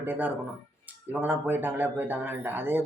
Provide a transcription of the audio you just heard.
தான் இருக்கணும். இவங்கெல்லாம் போயிட்டாங்களே போயிட்டாங்களேன்ட்டு. அதே.